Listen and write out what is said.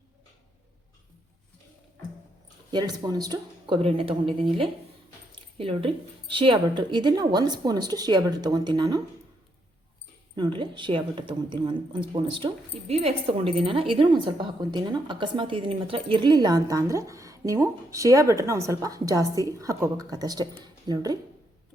2 ಸ್ಪೂನಷ್ಟು ಕೊಬ್ಬರಿ ಎಣ್ಣೆ ತೊಗೊಂಡಿದ್ದೀನಿ ಇಲ್ಲಿ. ಇಲ್ಲಿ ನೋಡ್ರಿ, ಶಿಯಾ ಬಟ್ರು. ಇದನ್ನು 1 ಸ್ಪೂನಷ್ಟು ಶಿಯಾ ಬಟ್ರ್ ತೊಗೊತೀನಿ ನಾನು. ನೋಡ್ರಿ, ಶಿಯಾ ಬಟ್ರ್ ತೊಗೊತೀನಿ ಒಂದು ಸ್ಪೂನಷ್ಟು. ಈ ಬಿ ವ್ಯಾಕ್ಸ್ ತೊಗೊಂಡಿದ್ದೀನಿ ನಾನು, ಇದನ್ನು ಒಂದು ಸ್ವಲ್ಪ ಹಾಕ್ಕೊತೀನಿ ನಾನು. ಅಕಸ್ಮಾತ್ ಇದು ನಿಮ್ಮ ಹತ್ರ ಇರಲಿಲ್ಲ ಅಂತ ಅಂದರೆ ನೀವು ಶಿಯಾ ಬಟ್ರನ್ನ ಒಂದು ಸ್ವಲ್ಪ ಜಾಸ್ತಿ ಹಾಕ್ಕೋಬೇಕಾಗತ್ತೆ ಅಷ್ಟೇ. ನೋಡ್ರಿ.